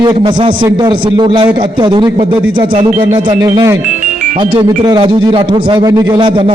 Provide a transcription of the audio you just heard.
एक massage centre सिल्लोडला एक अत्याधुनिक पद्धतीचा चालू करण्याचा निर्णय आमचे मित्र राजूजी राठोड साहेबांनी केला. त्यांना.